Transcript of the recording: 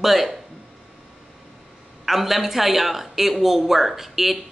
But let me tell y'all, it will work. It